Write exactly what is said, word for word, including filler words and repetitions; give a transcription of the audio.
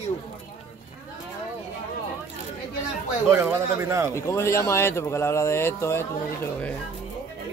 No, ya no van a terminar. ¿Y cómo se llama esto? Porque él habla de esto, esto, no dice lo que es.